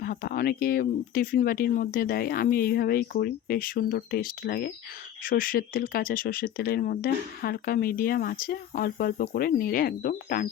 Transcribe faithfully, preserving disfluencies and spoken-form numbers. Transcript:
ভাপা। অনেকে টিফিন বাটির মধ্যে দেয়, আমি এইভাবেই করি, বেশ সুন্দর টেস্ট লাগে। সর্ষের তেল, কাঁচা সর্ষের তেলের মধ্যে হালকা মিডিয়াম আছে, অল্প অল্প করে নেড়ে একদম টান।